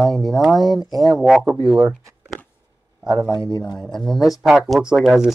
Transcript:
99, and Walker Buehler out of 99. And then this pack looks like it has the